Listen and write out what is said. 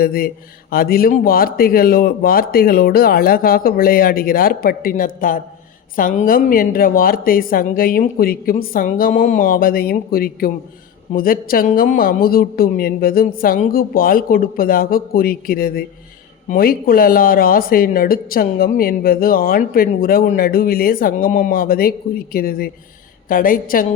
அதிலும் வார்த்தைகளோடு அழகாக விளையாடுகிறார் பட்டினத்தார். சங்கம் என்ற வார்த்தை சங்கையும் குறிக்கும், சங்கமம் ஆவதையும் குறிக்கும். முதற்சங்கம் அமுதூட்டும் என்பதும் சங்கு பால் கொடுப்பதாகக் குறிக்கிறது. மொய்குழலார் ஆசை நடுச்சங்கம் என்பது ஆண் பெண் உறவு நடுவிலே சங்கமமாவதைக் குறிக்கிறது. கடைச்சங்கம்.